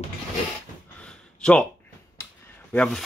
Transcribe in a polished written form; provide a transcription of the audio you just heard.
So, we have the